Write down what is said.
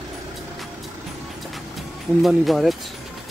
Bundan ibaret.